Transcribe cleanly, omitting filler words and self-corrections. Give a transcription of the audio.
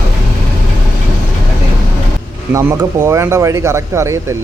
നമുക്ക് പോവേണ്ട വഴി കറക്റ്റ് അറിയത്തില്ല.